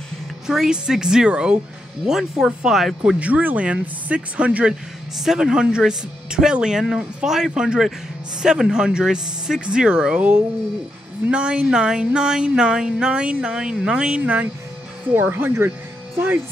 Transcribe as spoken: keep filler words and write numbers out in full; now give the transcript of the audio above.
Three six zero one four five quadrillion six hundred seven hundred trillion five hundred seven hundred six zero nine nine nine nine nine nine nine nine four hundred five.